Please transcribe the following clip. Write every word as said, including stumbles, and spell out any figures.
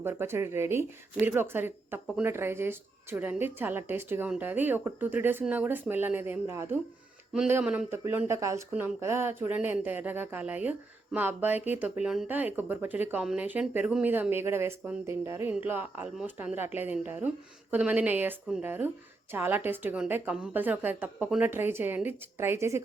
కొబ్బరి పచ్చడి రెడీ. మీరు కూడా ఒకసారి తప్పకుండా ట్రై చేసి చూడండి, చాలా టేస్టీగా ఉంటుంది. ఒక two three days ఉన్నా కూడా స్మెల్ అనేది ఏం రాదు. ముందుగా మనం తొప్పిలొంట కాల్చుకున్నాం కదా, చూడండి ఎంత ఎర్రగా కాలాయో. మా అబ్బాయికి తొప్పిలొంట ఈ కొబ్బరి పచ్చడి కాంబినేషన్ పెరుగు మీద మీగడ వేసుకొని తింటారు. ఇంట్లో ఆల్మోస్ట్ అందరూ అట్లే తింటారు, కొంతమంది నెయ్యి వేసుకుంటారు. చాలా టేస్టీగా ఉంటాయి. కంపల్సరీ ఒకసారి తప్పకుండా ట్రై చేయండి. ట్రై చేసి.